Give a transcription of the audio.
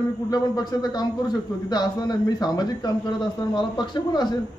मी कुठल्या पण पक्षाचं काम करू शकतो. तिथे असं नाही, मी सामाजिक काम करत असताना मला पक्ष पण असेल.